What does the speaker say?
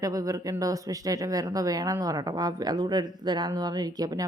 അപ്പോൾ ഇവർക്ക് എന്തോ സ്പെഷ്യലായിട്ട് വേറെ എന്തോ വേണമെന്ന് പറഞ്ഞു കേട്ടോ. അപ്പോൾ അതുകൂടെ എടുത്ത് തരാമെന്ന് പറഞ്ഞിരിക്കുക. അപ്പോൾ ഞാൻ.